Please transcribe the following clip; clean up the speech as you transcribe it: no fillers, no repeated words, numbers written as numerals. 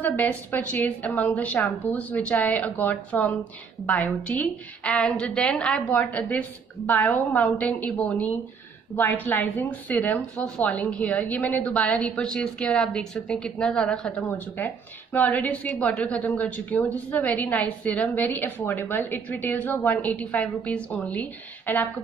The best purchase among the shampoos which I got from Biotique. And then I bought this Bio Mountain Ebony Vitalizing Serum for falling hair. ये मैंने दोबारा repurchase किया और आप देख सकते हैं कितना ज़्यादा ख़त्म हो चुका है। मैं ऑलरेडी इसकी एक बॉटल ख़त्म कर चुकी हूँ। This is a very nice serum, very affordable. It retails for 185 rupees only and आपको।